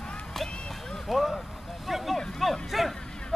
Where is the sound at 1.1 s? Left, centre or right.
Centre.